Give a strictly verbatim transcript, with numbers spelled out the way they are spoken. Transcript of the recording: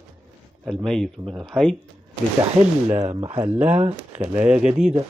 الميت من الحي لتحل محلها خلايا جديدة.